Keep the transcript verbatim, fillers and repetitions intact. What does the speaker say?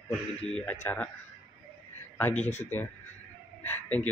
Gue lagi di acara pagi maksudnya. Thank you.